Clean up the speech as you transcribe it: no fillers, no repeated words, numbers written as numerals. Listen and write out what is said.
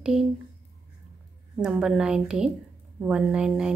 Number 19, 199.